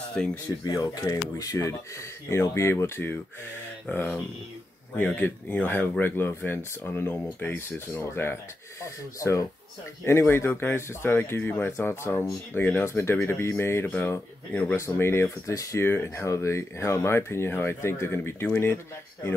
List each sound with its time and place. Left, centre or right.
0.2 s speech: centre
0.7 s speech: left
3.9 s speech: left
8.8 s speech: left
13.8 s speech: left
14.1 s speech: left